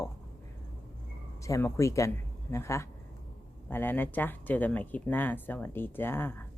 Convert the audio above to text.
แชร์มาคุยกันนะคะ ไปแล้วนะจ๊ะ เจอกันใหม่คลิปหน้า สวัสดีจ้า